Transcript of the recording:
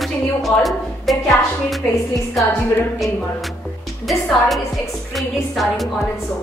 You all the Cashmere Paisleys Kanjeevaram in maroon. This saree is extremely stunning on its own.